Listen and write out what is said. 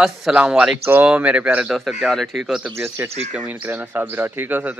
السلام علیکم میرے پیارے دوستو، کیا حال ہے؟ ٹھیک ہو؟ طبیعت صحت ٹھیک ہے؟ امید کرینداں سب بھرا ٹھیک ہوسو۔